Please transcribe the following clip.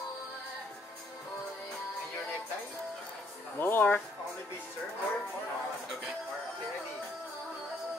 And your necktie? More. Only busy, sir. More, more. Okay. Okay, ready.